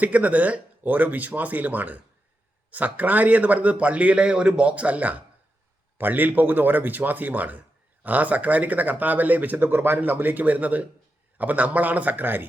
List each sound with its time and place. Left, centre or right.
0.0 s speech: right